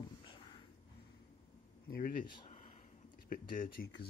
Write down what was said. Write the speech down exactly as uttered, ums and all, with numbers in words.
Here it is. It's a bit dirty because